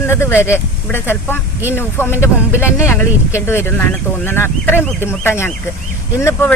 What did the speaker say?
വരെ ഇവിടെ ചിലപ്പം ഈ ന്യൂഫോമിന്റെ മുമ്പിൽ തന്നെ ഞങ്ങൾ ഇരിക്കേണ്ടി വരും എന്നാണ് തോന്നുന്നത്. അത്രയും ബുദ്ധിമുട്ടാണ് ഞങ്ങൾക്ക്. ഇന്നിപ്പോൾ.